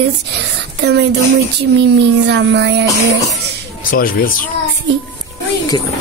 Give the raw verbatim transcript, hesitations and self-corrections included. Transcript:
Também dou muitos miminhos à mãe às vezes. Só às vezes? Sim.